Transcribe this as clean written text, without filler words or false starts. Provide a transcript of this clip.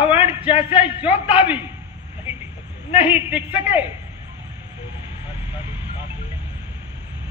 रावण जैसे योद्धा भी नहीं टिक सके।